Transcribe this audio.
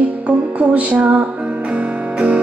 꿈꾸셔.